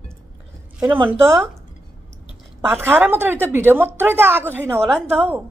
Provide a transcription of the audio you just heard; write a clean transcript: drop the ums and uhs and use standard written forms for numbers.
होइन भन्नु त, भात खाएर मात्रै त भिडियो मात्रै त आएको छैन होला नि त हौ।